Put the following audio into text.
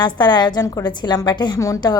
নাস্তার আয়োজন করেছিলাম, বাট এমনটা।